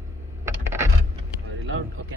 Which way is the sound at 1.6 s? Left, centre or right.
Right.